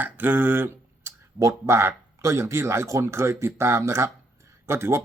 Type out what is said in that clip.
คือบทบาทก็อย่างที่หลายคนเคยติดตามนะครับ ก็ถือว่า